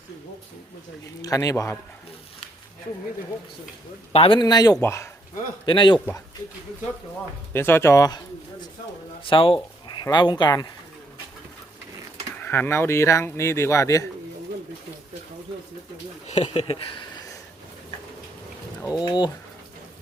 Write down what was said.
ซื้อหกสูบมันใส่อยู่นี่ คันนี้บ่ครับ ซุ่มมีแต่หกสูบเบิด ป๋าเป็นนายกบ่ ฮะ เป็นนายกบ่ ไอ้กินมันสดจ้ะ เป็นสจ เศร้าแล้ว เซาลาวงการ หันเอาดีทั้งนี้ดีกว่าดิ เอาเงินไปแจกแต่เขาเที่ยวเสียแต่เงิน โอ้